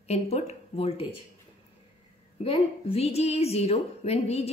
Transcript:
Input voltage. When VG is 0,